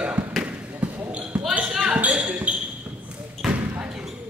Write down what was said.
One shot.